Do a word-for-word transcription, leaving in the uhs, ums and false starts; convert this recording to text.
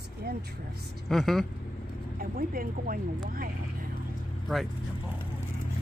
Interest. Mm-hmm. And we've been going a while now. Right.